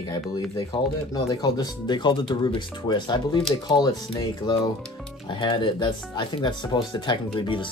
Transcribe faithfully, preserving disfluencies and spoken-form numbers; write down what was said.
I believe they called it. No, they called this, they called it the Rubik's Twist. I believe they call it Snake though. I had it. That's, I think that's supposed to technically be the